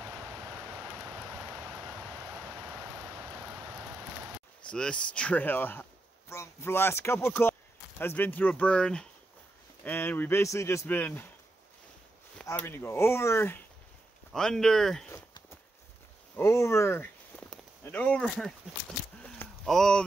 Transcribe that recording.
So this trail from for the last couple of kilometers has been through a burn, and we basically just been having to go over, under, over, and over all.